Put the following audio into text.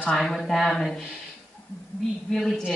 Time with them, and we really did.